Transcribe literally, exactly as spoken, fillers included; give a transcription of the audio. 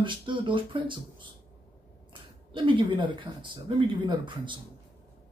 Understood those principles. Let me give you another concept. Let me give you another principle.